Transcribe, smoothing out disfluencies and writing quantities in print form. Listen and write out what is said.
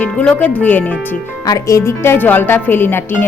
গুলোকে ধুয়ে নিচ্ছি। আর এদিকটায় জলটা ফেলি না, টিনের।